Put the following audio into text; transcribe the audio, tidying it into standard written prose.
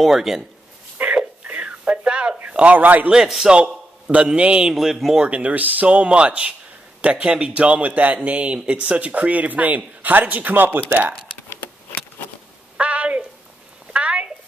Morgan. What's up? All right, Liv. So the name Liv Morgan, there's so much that can be done with that name. It's such a creative name. How did you come up with that? I